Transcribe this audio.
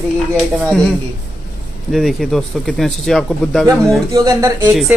तरीके की आइटम आ जाएंगी। ये देखिए दोस्तों कितनी अच्छी चीज आपको बुद्धा भी मिल जाएगी। मूर्तियों के अंदर एक से।